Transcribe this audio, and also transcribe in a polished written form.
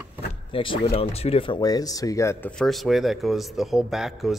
They actually go down two different ways. So you got the first way that goes, the whole back goes